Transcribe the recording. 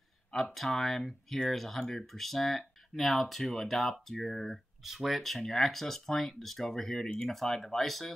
Uptime here is 100%. Now to adopt your switch and your access point, just go over here to Unified Devices.